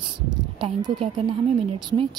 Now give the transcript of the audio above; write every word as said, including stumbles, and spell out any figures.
Time को क्या करना है हमें मिनट्स में।